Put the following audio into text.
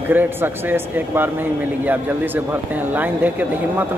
Great success, एक बार में ही मिल गया। आप जल्दी से भरते हैं, लाइन देख के तो हिम्मत।